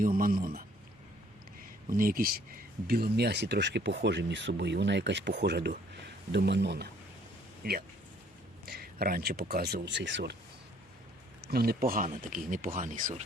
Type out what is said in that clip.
Манона. Вони якісь білом'ясі трошки похожі між собою. Вона якась похожа до Манона. Я раніше показував цей сорт. Ну, непогано такий, непоганий сорт.